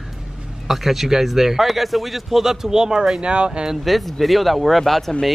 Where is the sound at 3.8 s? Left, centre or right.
Centre.